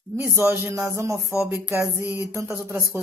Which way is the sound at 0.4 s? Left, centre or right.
Right.